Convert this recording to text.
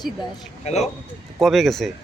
দাস। কবে গেছে?